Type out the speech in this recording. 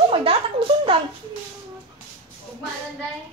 Magdata kong sundang. Ugma lang day.